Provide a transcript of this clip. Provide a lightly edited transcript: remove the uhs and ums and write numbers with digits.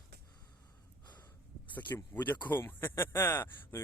З таким будяком. Ну,